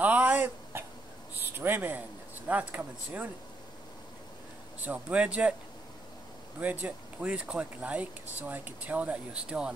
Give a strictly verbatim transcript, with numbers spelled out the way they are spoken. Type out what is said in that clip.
Live streaming. So that's coming soon. So Bridget, Bridget, please click like so I can tell that you're still